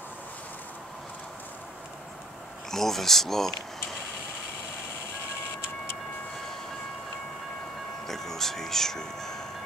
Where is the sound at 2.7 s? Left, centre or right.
Centre.